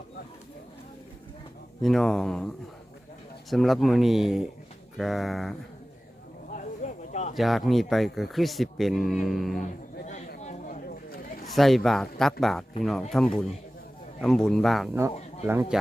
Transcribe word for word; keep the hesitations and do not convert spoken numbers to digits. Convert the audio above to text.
พี่น้อง สำหรับมื้อนี้ก็ จากนี้ไปก็คือสิเป็น ใส่บาตรตักบาตรพี่น้องทำบุญ ทำบุญบ้านเนาะหลังจาก